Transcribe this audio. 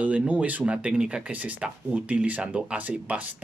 De nubes, una técnica que se está utilizando hace bastante.